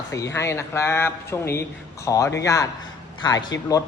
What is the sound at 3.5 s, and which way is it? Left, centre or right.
Speech, left.